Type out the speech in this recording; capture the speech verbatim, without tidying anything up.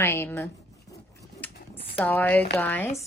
So guys,